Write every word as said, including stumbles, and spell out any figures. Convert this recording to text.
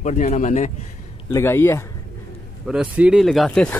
ऊपर जो है ना मैंने लगाई है और सीढ़ी लगाते।